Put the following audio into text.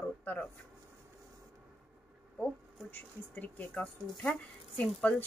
तरफ। तो कुछ इस तरीके का सूट है, सिंपल।